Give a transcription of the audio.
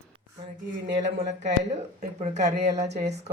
మనకి ఇవి నేల ములక్కాయలు. ఇప్పుడు కర్రీ ఎలా చేసుకో.